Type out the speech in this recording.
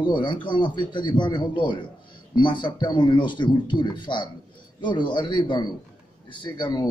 L'olio, anche una fetta di pane con l'olio, ma sappiamo le nostre culture farlo. Loro arrivano e segano.